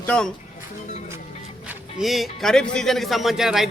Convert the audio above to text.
ఈ ఖరీఫ్ సీజన్కి సంబంధించిన రైతు.